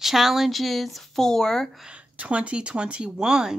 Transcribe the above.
Challenges for 2021.